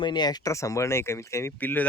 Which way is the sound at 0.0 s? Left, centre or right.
Centre.